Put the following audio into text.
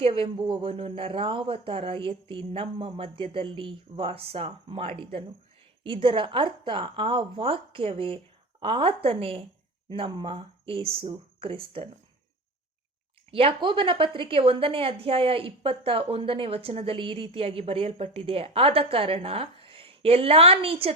ವಾಕ್ಯವೆಂಬುವವನು ನರಾವತಾರ ಎತ್ತಿ ನಮ್ಮ ಮಧ್ಯದಲ್ಲಿ ವಾಸ ಮಾಡಿದನು. ಇದರ ಅರ್ಥ ಆ ವಾಕ್ಯವೇ ಆತನೇ ನಮ್ಮ ಯೇಸು ಕ್ರಿಸ್ತನು. ಯಾಕೋಬನ ಪತ್ರಿಕೆ 1ನೇ ಅಧ್ಯಾಯ 21ನೇ ವಚನದಲ್ಲಿ ಈ ರೀತಿಯಾಗಿ ಬರೆಯಲ್ಪಟ್ಟಿದೆ: ಆದ ಕಾರಣ ಎಲ್ಲಾ ನೀಚ.